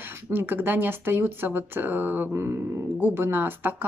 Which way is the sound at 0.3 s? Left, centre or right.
Right.